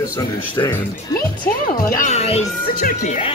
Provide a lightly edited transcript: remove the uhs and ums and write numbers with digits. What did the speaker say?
Misunderstand. Me too. Guys, check it.